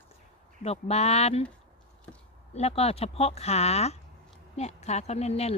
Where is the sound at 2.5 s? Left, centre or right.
Left.